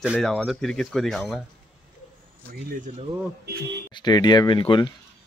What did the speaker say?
चले जाऊंगा तो फिर किसको दिखाऊंगा? वहीं ले चलो। स्टेडियम बिल्कुल।